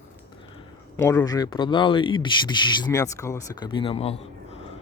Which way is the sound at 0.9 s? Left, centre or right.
Centre.